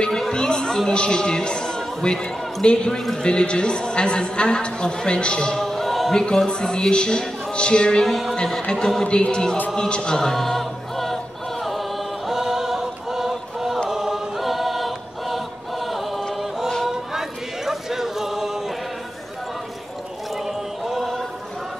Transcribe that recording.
Peace initiatives with neighboring villages as an act of friendship, reconciliation, sharing and accommodating each other.